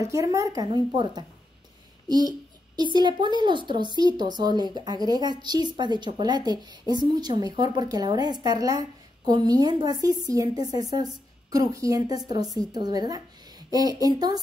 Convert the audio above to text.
Cualquier marca, no importa. Y si le pones los trocitos o le agregas chispas de chocolate, es mucho mejor porque a la hora de estarla comiendo así, sientes esos crujientes trocitos, ¿verdad? Entonces,